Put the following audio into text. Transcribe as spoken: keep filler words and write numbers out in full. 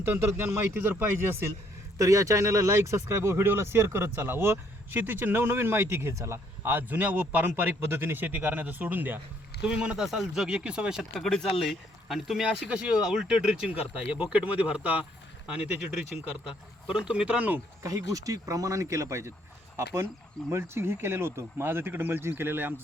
तंत्रज्ञान माहिती जर पाहिजे असेल तर या चॅनलला लाईक, सबस्क्राईब व व्हिडिओला शेअर करत चला व शेतीची नवनवीन माहिती घेत चला. आज जुन्या व पारंपरिक पद्धतीने शेती करण्याचं सोडून द्या. तुम्ही म्हणत असाल जग एकविसाव्या शतकाकडे चाललंय आणि तुम्ही अशी कशी उलटे ड्रिचिंग करता, या बकेटमध्ये भरता आणि त्याची ड्रिचिंग करता. परंतु मित्रांनो, काही गोष्टी प्रमाणाने केल्या पाहिजेत. आपण मल्चिंग ही केलेलं होतं, माझं तिकडे मल्चिंग केलेलं आहे आमचं.